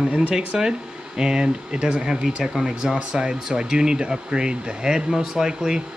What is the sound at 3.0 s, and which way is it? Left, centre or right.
Speech, right.